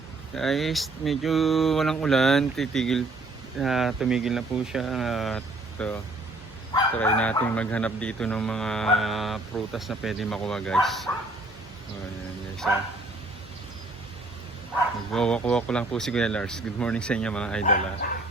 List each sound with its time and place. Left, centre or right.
0.3 s speech: centre
15.1 s speech: centre